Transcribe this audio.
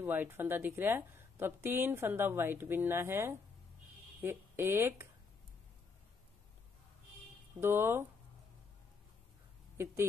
White फंदा दिख रहा है, तो अब 3 फंदा व्हाइट बिनना है। ये 1 2 3।